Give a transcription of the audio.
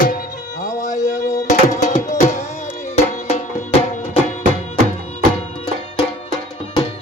આવાયરો મારો.